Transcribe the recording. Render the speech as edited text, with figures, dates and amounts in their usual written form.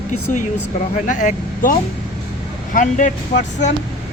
কিছু ইউজ করা হয় না, একদম 100%।